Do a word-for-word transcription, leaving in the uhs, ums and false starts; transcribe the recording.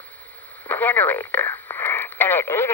Generator. And at eight.